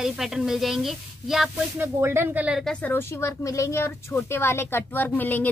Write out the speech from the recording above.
Pattern मिल जाएंगे। ये आपको इसमें गोल्डन कलर का सरोशी वर्क मिलेंगे और छोटे वाले कट वर्क मिलेंगे।